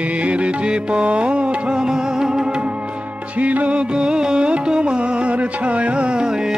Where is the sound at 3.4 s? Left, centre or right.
Right.